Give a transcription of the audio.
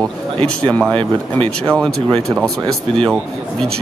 HDMI with MHL integrated, also S-Video, VGA.